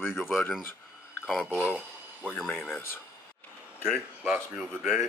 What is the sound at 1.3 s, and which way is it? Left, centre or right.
Speech, centre.